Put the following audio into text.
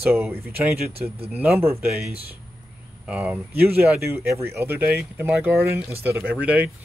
So if you change it to the number of days, usually I do every other day in my garden instead of every day.